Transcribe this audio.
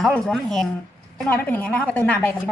เฮารู้สึกว่ามันแห้งจักหน่อย มันเป็นแห้งๆ แล้วเฮาก็เติมน้ำได้ค่ะพี่น้